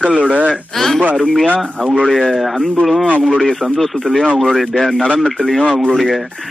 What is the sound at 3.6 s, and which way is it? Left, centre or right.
Speech, centre.